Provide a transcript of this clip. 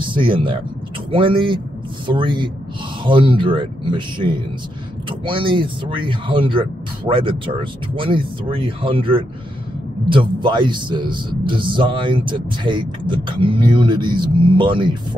See in there? 2,300 machines, 2,300 predators, 2,300 devices designed to take the community's money.